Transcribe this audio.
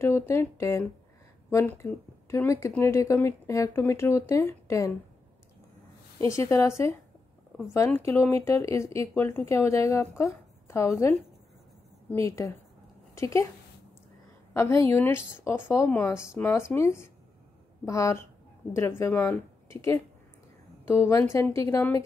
होते हैं 10। 1 किलोमीटर में कितने हेक्टोमीटर होते हैं? 10। इसी तरह से 1 kilometre is equal to क्या हो जाएगा आपका? 1000 मीटर। ठीक है, अब है units of mass. Mass means भार, द्रव्यमान। ठीक है, तो 1 सेंटीग्राम में।